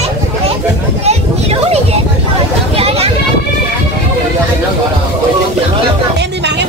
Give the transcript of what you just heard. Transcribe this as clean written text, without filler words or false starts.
Em đi bằng em.